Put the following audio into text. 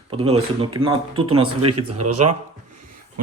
Подивились одну кімнату. Тут у нас вихід з гаража.